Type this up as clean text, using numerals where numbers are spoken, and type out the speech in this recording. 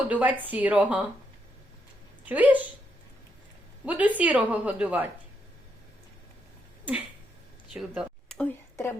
Годувати сірого. Чуєш? Буду сірого годувати. Чудо. Ой, треба.